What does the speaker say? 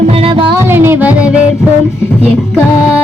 மணவாளனை வரவேற்போம்.